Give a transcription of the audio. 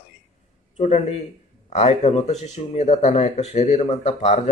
చూడండి, ఆ యొక్క మృత శిశువు మీద తన యొక్క శరీరం అంతా.